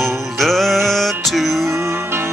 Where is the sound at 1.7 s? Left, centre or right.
Right.